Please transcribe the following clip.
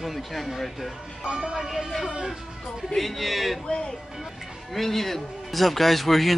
On the camera right there. Minion! Minion! What's up, guys? We're here.